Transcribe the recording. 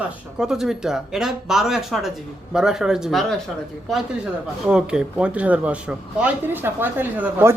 500। কত জিবিটা? এটা 12 128 GB. 12 128 GB. 12 128 GB, 35,500। ওকে, 35,500। 35 না, 45,500।